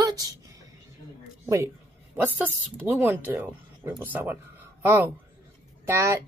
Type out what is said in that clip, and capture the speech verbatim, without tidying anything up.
Wait, what's this blue one do? Wait, what's that one? Oh, that.